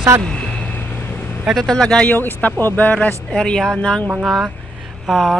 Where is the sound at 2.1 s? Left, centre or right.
Left.